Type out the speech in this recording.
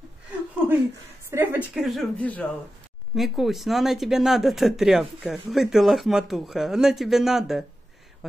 Ой, с тряпочкой уже убежала. Микусь, ну она тебе надо, та тряпка. Ой, ты лохматуха, она тебе надо.